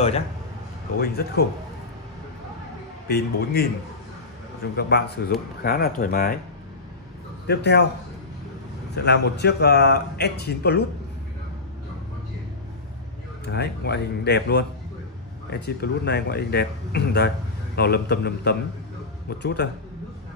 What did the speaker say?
Nhé. Cấu hình rất khủng. Pin 4000, dùng các bạn sử dụng khá là thoải mái. Tiếp theo sẽ là một chiếc S9 Plus. Đấy, ngoại hình đẹp luôn. S9 Plus này ngoại hình đẹp. Đây, nó lấm tấm lấm tấm một chút thôi.